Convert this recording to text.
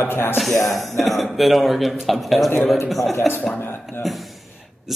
Podcast, yeah, no. They don't work in podcast I don't think they work in podcast format, no.